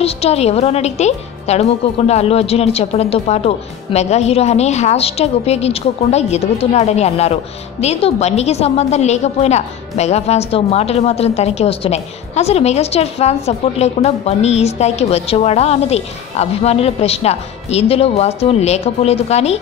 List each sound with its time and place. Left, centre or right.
0.0 s a woman's voice: left